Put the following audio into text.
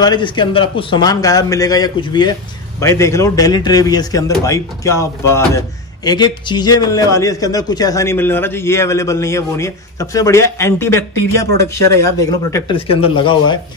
वाले जिसके अंदर आपको सामान गायब मिलेगा या कुछ भी है भाई, देख लो डेली ट्रे भी है इसके अंदर भाई, क्या बात है। एक एक चीजें मिलने वाली है इसके अंदर, कुछ ऐसा नहीं मिलने वाला जो ये अवेलेबल नहीं है वो नहीं है। सबसे बढ़िया anti bacteria protection है यार, देख लो प्रोटेक्टर इसके अंदर लगा हुआ है।